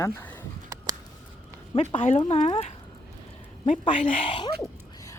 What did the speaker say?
ไม่ไปแล้วนะ ไม่ไปแล้ว